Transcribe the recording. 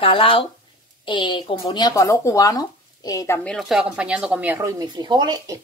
Bacalao con boniato a lo cubano. También lo estoy acompañando con mi arroz y mis frijoles.